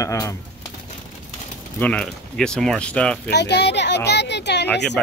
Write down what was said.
Gonna get some more stuff. And I got the dinosaur. I'll get back.